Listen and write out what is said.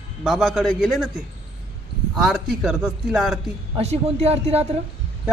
बाबाकडे गेले ना ते आरती करत असतील आरती. अशी कोणती आरती रात्र?